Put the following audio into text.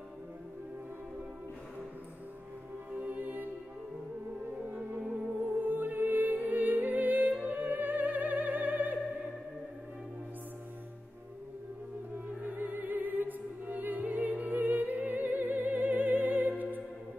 (no speech)